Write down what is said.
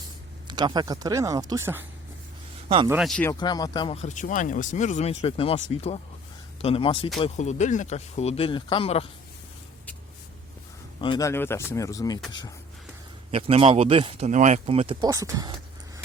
Кафе Катерина, Нафтуся. А, до речі, окрема тема харчування. Ви самі розумієте, що як нема світла, то нема світла і в холодильниках, і в холодильних камерах. Ну і далі ви теж самі розумієте, що як нема води, то нема як помити посуд.